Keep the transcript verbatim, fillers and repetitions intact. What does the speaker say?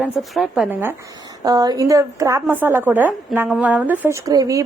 And subscribe பண்ணுங்கள். இந்த graph masala கூட நாங்கள் வந்து ஃபிஷ் கிரேவி.